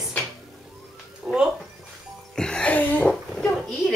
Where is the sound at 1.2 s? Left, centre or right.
Centre.